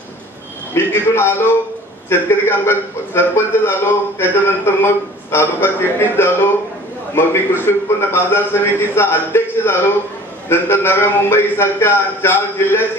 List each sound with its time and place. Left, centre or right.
0.7 s a man's voice: left